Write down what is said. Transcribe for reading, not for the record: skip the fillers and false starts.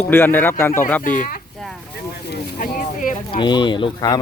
ทุกเดือนได้รับการตอบรับดี จ้ะ นี่ลูกค้า